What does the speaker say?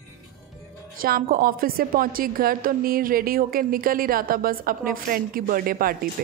शाम को ऑफिस से पहुंची घर तो नीर रेडी होके निकल ही रहा था बस अपने फ्रेंड की बर्थडे पार्टी पे।